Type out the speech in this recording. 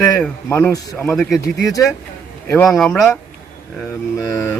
মানুষ আমাদেরকে জিতিয়েছে এবং আমরা।